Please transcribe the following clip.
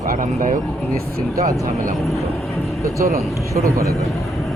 আরামদায়ক, নিশ্চিন্ত আর ঝামেলামুক্ত। তো চলুন শুরু করা যাক।